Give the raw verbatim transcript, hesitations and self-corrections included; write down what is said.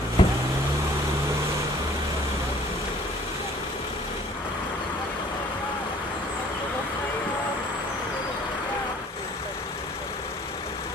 (no speech)